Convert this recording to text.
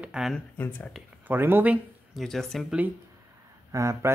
and insert it. For removing, you just simply press.